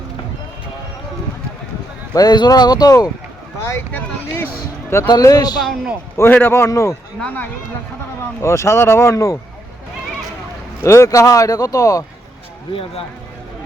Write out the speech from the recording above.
ভাই, এই জোড়া কত? ভাই 43। 43। 52। ও, এটা 52। না না, সাদাটা 52। ও, সাদাটা 52। এ কাহা, এটা কত? 2000।